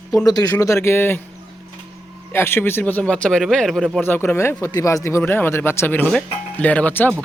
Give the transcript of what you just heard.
15 থেকে 16 তারিখে 100 পিসের মতন বাচ্চা বের হবে। এরপরে পর্যায়ক্রমে প্রতি 5 দিন পরে আমাদের বাচ্চা বের হবে, লেয়ারের বাচ্চা।